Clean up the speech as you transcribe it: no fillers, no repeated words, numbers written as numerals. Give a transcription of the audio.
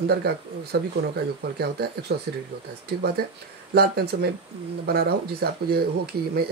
अंदर का सभी कोणों का योगफल क्या होता है, 180 डिग्री होता है। ठीक बात है। लाल पेन से मैं बना रहा हूँ जिससे आपको ये हो कि मैं।